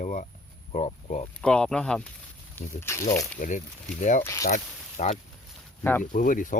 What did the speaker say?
แต่ว่ากรอบกรอบ กรอบเนาะครับ นี่ก็ลอกก็ได้กินแล้ว ตัด ตัด ครับ นี่เพิ่นได้